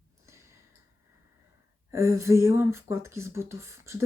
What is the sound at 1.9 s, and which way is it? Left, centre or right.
Speech, centre.